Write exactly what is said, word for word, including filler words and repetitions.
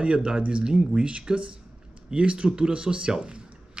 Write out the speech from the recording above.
Variedades linguísticas e a estrutura social.